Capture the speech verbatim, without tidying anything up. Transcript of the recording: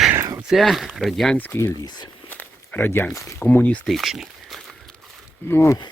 Це радянський ліс. Радянський, комуністичний. Ну,